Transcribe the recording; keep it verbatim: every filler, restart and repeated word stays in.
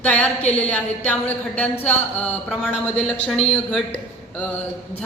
तयार केलेले आहेत. त्यामुळे खड्ड्यांच्या प्रमाणामध्ये लक्षणीय घट.